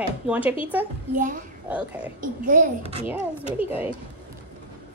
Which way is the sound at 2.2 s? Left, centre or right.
Right.